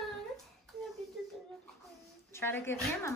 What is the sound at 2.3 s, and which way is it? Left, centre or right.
Speech, centre.